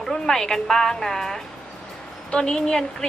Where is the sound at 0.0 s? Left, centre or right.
Centre.